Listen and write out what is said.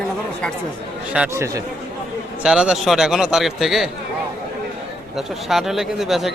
60 শেষে 4000 শর্ট এখনো টার্গেট থেকে। দর্শক, 60 হলে কিন্তু বেচা।